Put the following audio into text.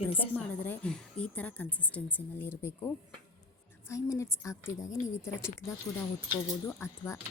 Press ಮಾಡಿದ್ರೆ ಈ ಥರ ಕನ್ಸಿಸ್ಟೆನ್ಸಿನಲ್ಲಿ ಇರಬೇಕು. 5 ಮಿನಿಟ್ಸ್ ಆಗ್ತಿದ್ದಾಗೆ ನೀವು ಈ ಥರ ಚಿಕ್ಕದಾಗಿ ಕೂಡ ಹೊತ್ಕೋಬೋದು ಅಥವಾ.